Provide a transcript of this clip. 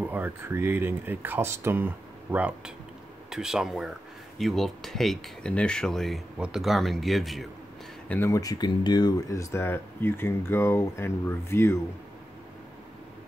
Are creating a custom route to somewhere, you will take initially what the Garmin gives you. And then what you can do is that you can go and review.